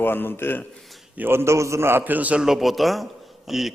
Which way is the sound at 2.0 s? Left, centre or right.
Right.